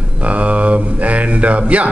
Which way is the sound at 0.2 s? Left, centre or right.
Right.